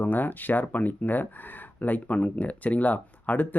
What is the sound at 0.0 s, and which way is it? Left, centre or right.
Speech, left.